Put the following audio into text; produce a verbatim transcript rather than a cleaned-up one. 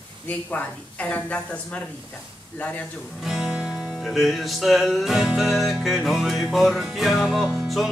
Nei quali era andata smarrita la ragione. E le stellette che noi portiamo son.